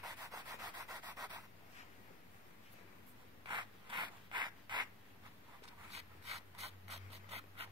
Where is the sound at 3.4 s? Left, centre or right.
Centre.